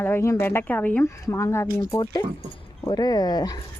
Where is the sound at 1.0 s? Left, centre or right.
Left.